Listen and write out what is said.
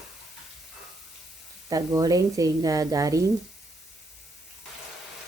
Kita goreng sehingga garing.